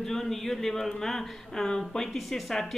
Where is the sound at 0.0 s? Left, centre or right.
Centre.